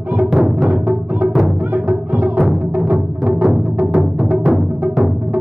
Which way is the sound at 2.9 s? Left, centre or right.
Centre.